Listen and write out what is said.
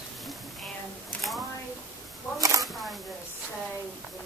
And why, what were you trying to say?